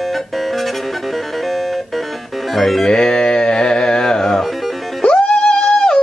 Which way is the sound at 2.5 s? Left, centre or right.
Centre.